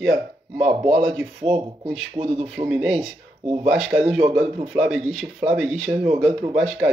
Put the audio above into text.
Aqui, ó, uma bola de fogo com o escudo do Fluminense. O Vascaíno jogando pro Flamenguista, o Flamenguista jogando pro Vascaíno.